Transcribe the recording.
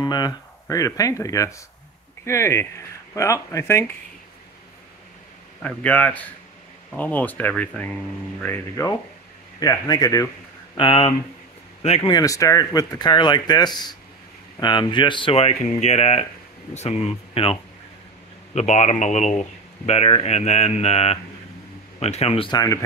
I'm ready to paint, I guess. Okay, well, I think I've got almost everything ready to go. Yeah, I think I do. I think I'm going to start with the car like this, just so I can get at some, you know, the bottom a little better, and then when it comes time to paint.